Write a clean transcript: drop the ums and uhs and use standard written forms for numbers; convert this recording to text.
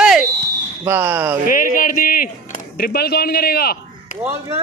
वाह। फिर कर दी। ड्रिबल कौन करेगा?